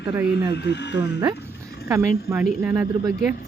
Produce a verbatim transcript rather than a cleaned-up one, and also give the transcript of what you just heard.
ಥರ ಏನಾದರೂ ಇತ್ತು ಅಂದರೆ ಕಮೆಂಟ್ ಮಾಡಿ, ನಾನು ಅದ್ರ ಬಗ್ಗೆ.